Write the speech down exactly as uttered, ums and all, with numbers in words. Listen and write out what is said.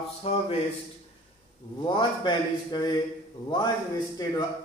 Saw waste was vanished away, was wasted.